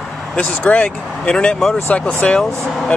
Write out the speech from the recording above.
This is Greg, Internet Motorcycle Sales at